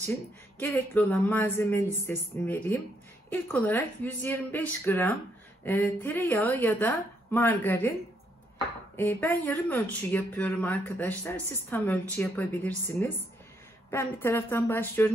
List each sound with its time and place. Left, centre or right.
0.0 s a woman's voice: centre
8.9 s speech: centre